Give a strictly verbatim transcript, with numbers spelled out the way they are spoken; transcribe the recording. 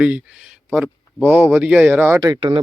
پر بہت ودھیا یار آہ ٹریکٹر نے۔